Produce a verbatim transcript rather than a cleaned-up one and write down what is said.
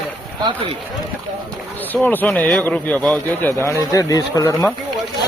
પાંત્રીસ. સોળસો ને એક રૂપિયા ભાવ થયો છે. ધાણી છે ડીશ કલરમાં.